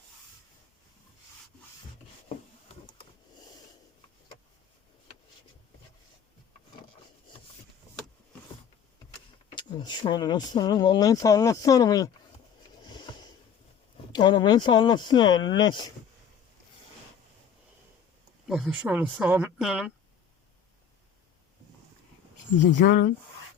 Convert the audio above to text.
Evet, şöyle gösterelim. Vallahi parlattı arabayı. Arabayı parlattı yani net. Bakın şöyle sabitleyelim. Siz de görün.